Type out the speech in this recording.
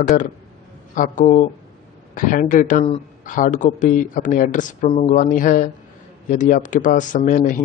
अगर आपको hand written hard copy अपने एड्रेस पर मंगवानी है, यदि आपके पास समय नहीं।